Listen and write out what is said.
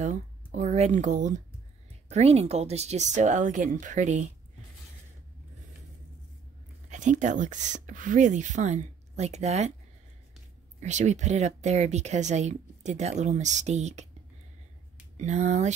Or red and gold. Green and gold is just so elegant and pretty. I think that looks really fun, like that. Or should we put it up there because I did that little mistake? No, let's